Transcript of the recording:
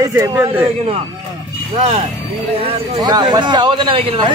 எப்படி வந்து ஃபர்ஸ்ட் அவ தானே வைக்கணும்.